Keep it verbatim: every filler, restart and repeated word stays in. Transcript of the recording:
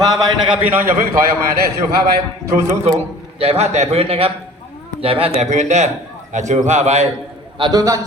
ผ้าไว้นะครับพี่น้องอย่าเพิ่งถอยออกมาได้ชูผ้าไว้ชูสูงสูงใหญ่ผ้าแต่พื้นนะครับ ใหญ่ผ้าแต่พื้นเด้ออ่ะชูผ้าไว้อ่ะทุกท่าน。